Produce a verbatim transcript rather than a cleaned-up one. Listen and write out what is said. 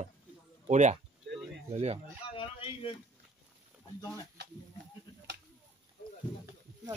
အိုရလေလေ။